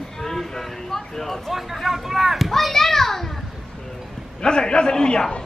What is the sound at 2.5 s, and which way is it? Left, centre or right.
Children playing, centre.